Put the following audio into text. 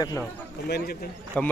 చెప్పినావు? 90 చెప్తాను.